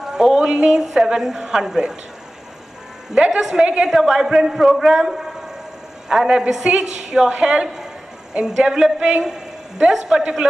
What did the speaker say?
Only 700. Let us make it a vibrant program, and I beseech your help in developing this particular.